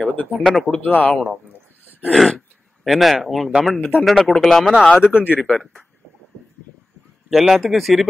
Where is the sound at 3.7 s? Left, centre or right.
Left.